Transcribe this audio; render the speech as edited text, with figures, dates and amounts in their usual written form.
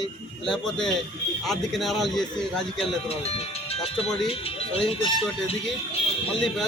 లేకపోతే ఆర్థిక నేరాలు చేసి రాజకీయాల్లోకి రాలేదు. కష్టపడి స్వయం కృషితో ఎదిగి మళ్ళీ పేద.